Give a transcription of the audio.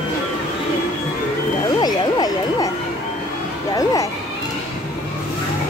Dữ rồi, dữ rồi, dữ rồi. Dữ rồi.